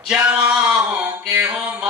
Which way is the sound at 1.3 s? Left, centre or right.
Centre.